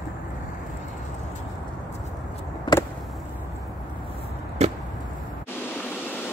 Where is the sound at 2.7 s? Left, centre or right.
Centre.